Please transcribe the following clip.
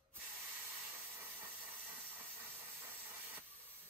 (no speech)